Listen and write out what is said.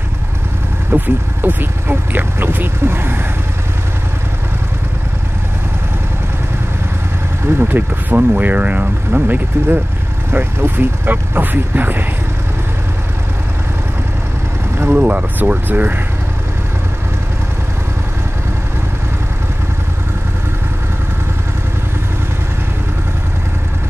No feet, no feet, oh yeah, no feet. We're gonna take the fun way around. Can I make it through that? All right, no feet, oh, no feet, okay. Got a little out of sorts there.